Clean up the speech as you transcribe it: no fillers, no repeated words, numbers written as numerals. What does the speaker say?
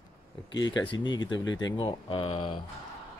Okey, kat sini kita boleh tengok.